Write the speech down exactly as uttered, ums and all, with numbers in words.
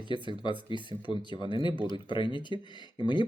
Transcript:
Які цих двадцять вісім пунктів, вони не будуть прийняті. І мені